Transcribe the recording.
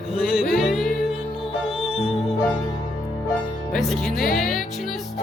Глибину безкінечності.